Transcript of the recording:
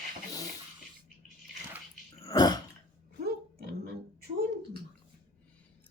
Kaman chun.